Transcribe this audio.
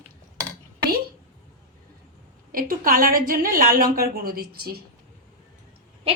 আমি একটু কালারের জন্য লাল লঙ্কার গুঁড়ো দিচ্ছি।